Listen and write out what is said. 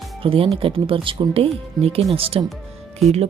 హృదయాన్ని కఠినపరుచుకుంటే నీకే నష్టం, కీడులో.